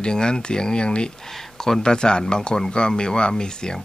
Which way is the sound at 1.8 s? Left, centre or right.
Left.